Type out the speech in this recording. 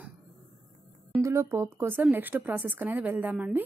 ఇందులో పోపు కోసం నెక్స్ట్ ప్రాసెస్కి అనేది వెళ్దామండి.